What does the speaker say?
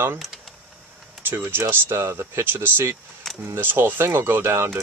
To adjust the pitch of the seat, and this whole thing will go down to